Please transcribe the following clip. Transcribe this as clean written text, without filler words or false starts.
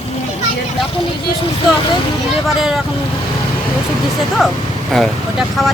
এখন একটু সুস্থ আছে, লেবারের এখন ওষুধ দিচ্ছে তো, হ্যাঁ। ওটা খাওয়া।